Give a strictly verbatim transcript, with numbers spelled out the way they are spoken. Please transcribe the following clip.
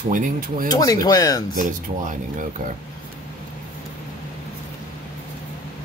Twinning Twins? Twinning But- Twins. But it's twining, okay.